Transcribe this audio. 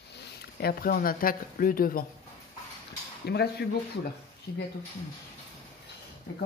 Et après, on attaque le devant. Il me reste plus beaucoup là. J'ai bientôt fini. Et